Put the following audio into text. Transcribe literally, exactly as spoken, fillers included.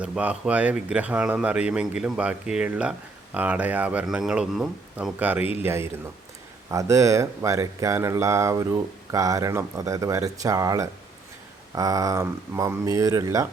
ചതുർബാഹുവായ വിഗ്രഹമാണെന്നറിയുമെങ്കിലും ബാക്കിയുള്ള ആടയാഭരണങ്ങളൊന്നും നമുക്കറിയില്ലായിരുന്നു. അത് വരയ്ക്കാനുള്ള ഒരു കാരണം, അതായത് വരച്ച ആൾ മമ്മിയൂരുള്ള.